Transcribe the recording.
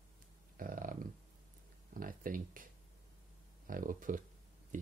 And I think I will put the